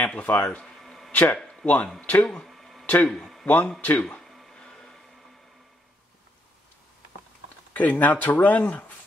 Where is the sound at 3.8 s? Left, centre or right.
Left.